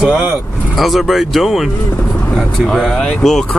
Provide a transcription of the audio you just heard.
What's up? How's everybody doing? Not too bad. A little